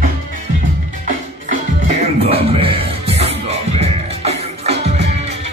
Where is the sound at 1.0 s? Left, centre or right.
Right.